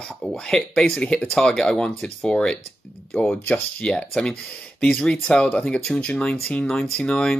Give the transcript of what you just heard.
basically hit the target I wanted for it, or just yet. I mean, these retailed, I think, at 219.99.